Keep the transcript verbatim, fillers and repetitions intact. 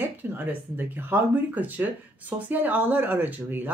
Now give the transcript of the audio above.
Neptün arasındaki harmonik açı sosyal ağlar aracılığıyla.